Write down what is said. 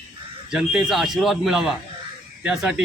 जनतेचा आशीर्वाद मिळावा त्यासाठी.